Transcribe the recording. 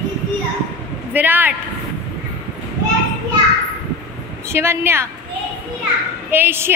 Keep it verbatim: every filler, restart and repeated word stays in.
Virat, Shivanya, Asia.